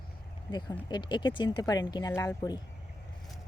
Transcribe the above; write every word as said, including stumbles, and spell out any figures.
দেখুন, একে চিনতে পারেন কিনা, লালপরি।